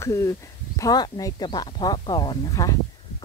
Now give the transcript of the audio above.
คือเพาะในกระบะเพาะก่อนนะคะ